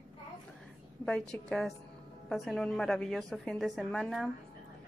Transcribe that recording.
Bye, chicas. Pasen un maravilloso fin de semana.